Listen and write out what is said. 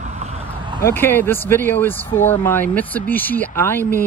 Okay, this video is for my Mitsubishi i-MiEV.